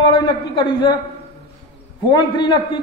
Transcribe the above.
વાળાએ નક્કી કર્યું છે, ફોન 3 નક્કી.